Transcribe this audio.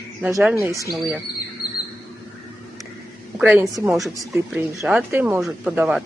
На жаль, не існує. Українці можуть сюди приїжджати, можуть подавати.